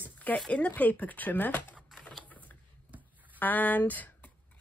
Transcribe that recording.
Get in the paper trimmer and